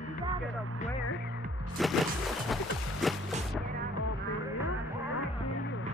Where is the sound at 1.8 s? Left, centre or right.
Centre.